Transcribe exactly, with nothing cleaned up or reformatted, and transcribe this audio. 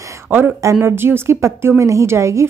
और एनर्जी उसकी पत्तियों में नहीं जाएगी।